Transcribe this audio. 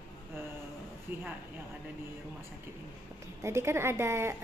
pihak yang ada di rumah sakit ini. Oke, tadi kan ada